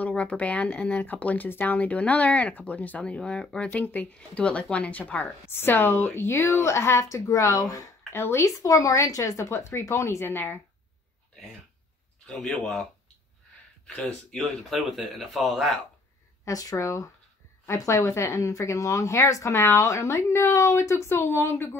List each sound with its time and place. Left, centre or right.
0.0 s speech: left
3.0 s speech: left
5.5 s speech: left
6.3 s speech: left
8.1 s speech: left
9.6 s a woman's voice: left
10.2 s speech: left
12.3 s speech: centre
14.3 s speech: centre
16.4 s speech: left
20.2 s a woman's voice: left
21.1 s speech: left